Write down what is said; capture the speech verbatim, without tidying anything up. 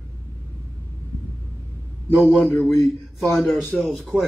No wonder we find ourselves questioning.